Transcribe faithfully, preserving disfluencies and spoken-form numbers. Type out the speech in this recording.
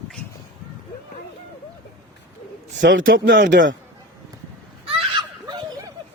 Sarı top nerede?